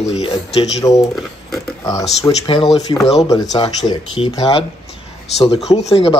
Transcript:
A digital switch panel, if you will, but it's actually a keypad. So the cool thing about